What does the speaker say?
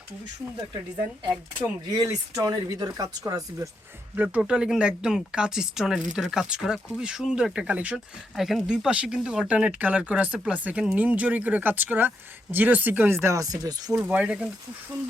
খুবই সুন্দর একটা ডিজাইন, একদম রিয়েল স্টোনের ভিতরে কাজ করা আছে ভিউয়ার্স। এগুলো টোটালি কিন্তু একদম কাঁচ স্টোনের ভিতরে কাজ করা, খুবই সুন্দর একটা কালেকশন। আর এখানে দুই পাশে কিন্তু অল্টারনেট কালার করা আছে, প্লাস এখানে নিমজরি করে কাজ করা, জিরো সিকোয়েন্স দেওয়া আছে ভিউয়ার্স। ফুল বডিটা কিন্তু খুব সুন্দর।